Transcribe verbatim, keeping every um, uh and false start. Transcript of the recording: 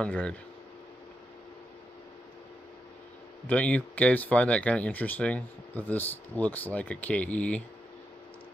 Hundred. Don't you guys find that kind of interesting that this looks like a K E?